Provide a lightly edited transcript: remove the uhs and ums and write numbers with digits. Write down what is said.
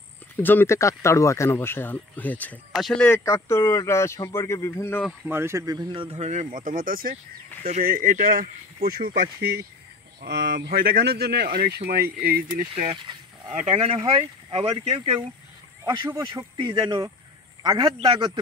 জমিতে কাকতাড়ুয়া কেন বসায় হয়েছে? আসলে কাকতাড়ুয়াটা সম্পর্কে বিভিন্ন মানুষের বিভিন্ন ধরনের মতামত আছে। তবে এটা পশু পাখি ভয় দেখানোর জন্য অনেক সময় এই জিনিসটা টাঙানো হয়। আবার কেউ কেউ অশুভ শক্তি যেন আঘাত না করতে।